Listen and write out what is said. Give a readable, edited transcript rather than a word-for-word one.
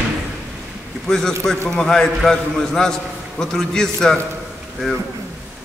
И пусть Господь помогает каждому из нас потрудиться.